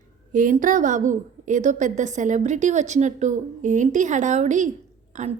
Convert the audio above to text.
ఏంట్రా బాబు, ఏదో పెద్ద సెలబ్రిటీ వచ్చినట్టు ఏంటి హడావుడి?